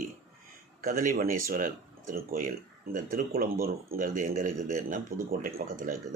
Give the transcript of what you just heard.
கதலிவனேஸ்வரர் திருக்கோயில். இந்த திருக்குளம்பூருங்கிறது எங்கே இருக்குதுன்னா புதுக்கோட்டை பக்கத்தில் இருக்குது.